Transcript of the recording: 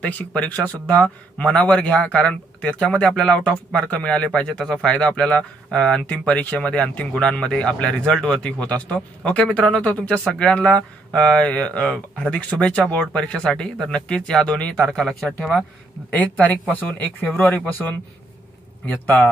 प्रात्यक्षिक परीक्षा सुद्धा मनावर घ्या, कारण त्याच्यामध्ये आपल्याला out of mark मिळाले पाहिजे. त्याचा फायदा आपल्याला अंतिम परीक्षेमध्ये, अंतिम गुणांमध्ये, आपल्या रिझल्टवरती होत असतो. ओके मित्रांनो, तर तुमच्या सगळ्यांना हार्दिक शुभेच्छा बोर्ड परीक्षेसाठी. तर नक्कीच या दोन्ही तारखा लक्षात ठेवा. 1 तारीखपासून, 1 फेब्रुवारीपासून इयत्ता.